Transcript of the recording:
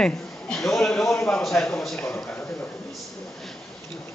Luego vamos a ver cómo se coloca, no te preocupes.